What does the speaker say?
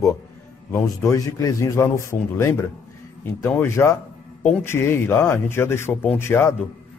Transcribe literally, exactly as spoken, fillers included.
Ó, vão os dois giclezinhos lá no fundo, lembra? Então eu já ponteei lá, a gente já deixou ponteado.